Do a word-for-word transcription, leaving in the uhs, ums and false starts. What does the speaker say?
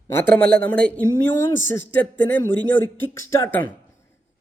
മാത്രമല്ല, നമ്മുടെ ഇമ്മ്യൂൺ സിസ്റ്റത്തിന് മുരിങ്ങ ഒരു കിക്ക് സ്റ്റാർട്ടാണ്.